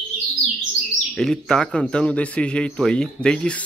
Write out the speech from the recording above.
Ele tá cantando desse jeito aí desde